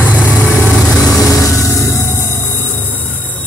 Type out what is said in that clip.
(no speech)